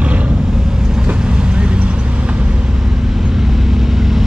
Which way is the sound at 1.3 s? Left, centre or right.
Right.